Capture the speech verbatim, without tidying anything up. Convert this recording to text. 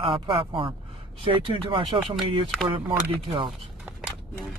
uh, platform. Stay tuned to my social media for more details. Yeah.